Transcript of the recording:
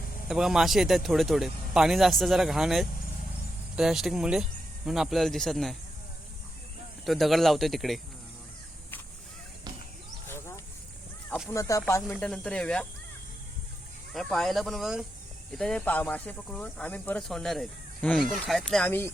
हे बघा, मासे येत आहेत थोडे थोडे. पाणी जास्त जरा घाण आहे प्लॅस्टिक मुळे, म्हणून आपल्याला दिसत नाही. तो दगड लावतोय तिकडे. आपण आता 5 मिनिटानंतर येऊया. आणि पायाला पण बघ, इथं हे मासे पकडून आम्ही परत सोडणार आहेत. आम्ही कोण खायत नाही आम्ही.